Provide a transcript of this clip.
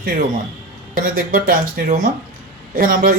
New Roman. এখানে দেখবা Times new Roman. এখানে আমরা।